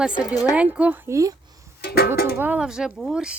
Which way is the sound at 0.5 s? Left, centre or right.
Centre.